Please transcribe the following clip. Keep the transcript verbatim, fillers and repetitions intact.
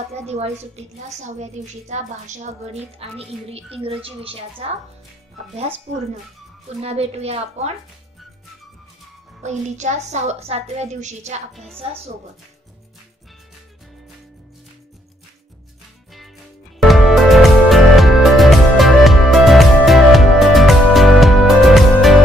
आपला दिवाळी सुट्टीतला सहाव्या दिवशीचा भाषा, गणित आणि इंग्रजी विषयाचा अभ्यास पूर्ण. पुन्हा भेटूया आपण पहिलीच्या सातव्या दिवशीच्या अभ्यासासोबत.